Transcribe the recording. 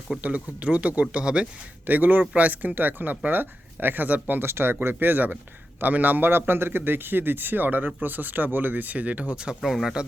করতে হলে খুব দ্রুত করতে হবে। তো এগুলোর প্রাইস কিন্তু এখন আপনারা 1050 টাকা করে পেয়ে যাবেন। তো আমি নাম্বার আপনাদেরকে দেখিয়ে দিচ্ছি, অর্ডারের প্রসেসটা বলে দিচ্ছি। যেটা হচ্ছে আপনার ওড়নাটা।